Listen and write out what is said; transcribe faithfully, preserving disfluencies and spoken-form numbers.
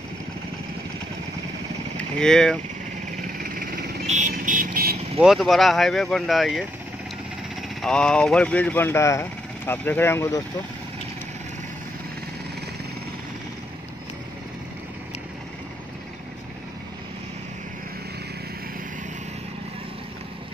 ये बहुत बड़ा हाईवे बन रहा है, ये ओवर ब्रिज बन रहा है, आप देख रहे होंगे दोस्तों।